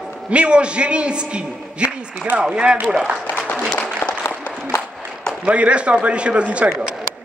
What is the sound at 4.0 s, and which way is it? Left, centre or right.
Applause, left.